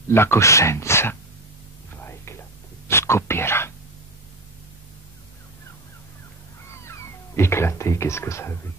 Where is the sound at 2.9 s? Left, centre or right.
Centre.